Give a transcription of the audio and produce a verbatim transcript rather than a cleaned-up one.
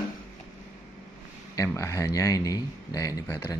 M A H-nya ini. Nah, ini baterai.